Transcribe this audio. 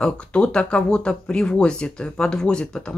Кто-то кого-то привозит, подвозит, потому